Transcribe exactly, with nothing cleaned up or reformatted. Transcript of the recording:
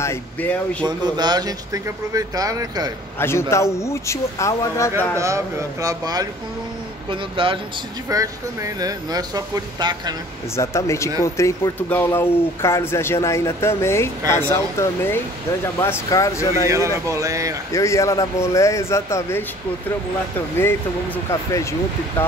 Bélgica. Quando dá, a gente tem que aproveitar, né, cara? A juntar o útil ao agradável. Agradável. Né? Trabalho, quando, quando dá, a gente se diverte também, né? Não é só coritaca, né? Exatamente. Né? Encontrei em Portugal lá o Carlos e a Janaína também. Carlão. Casal também. Grande abraço, Carlos, Janaína. Eu e ela na boleia. Eu e ela na boleia, exatamente. Encontramos lá também, tomamos um café junto e tal.